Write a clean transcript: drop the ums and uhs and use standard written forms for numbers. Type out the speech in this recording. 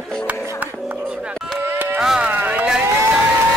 Ah, il a